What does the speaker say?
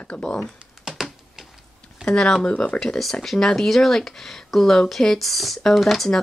And then I'll move over to this section. Now these are like glow kits. Oh, that's another.